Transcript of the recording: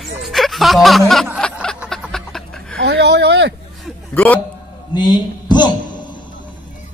Kipa um e. Oi, oi, oi. Go. Ni, thum.